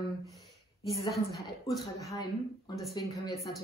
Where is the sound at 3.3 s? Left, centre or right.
Centre.